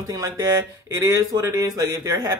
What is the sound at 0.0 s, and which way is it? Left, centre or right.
Speech, centre.